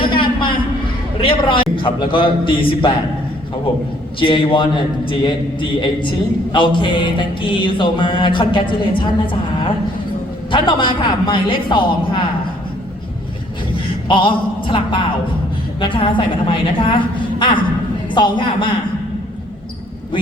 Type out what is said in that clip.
แล้วกันมาเรียบร้อย ครับ แล้วก็ D18 ครับผม GA1 and D18 โอเค thank you so much congratulations นะจ๊ะ ท่านต่อมาค่ะ หมายเลข2ค่ะ อ๋อ ฉลากเปล่านะคะ ใส่มาทำไมนะคะ อ่ะสองค่ะ มา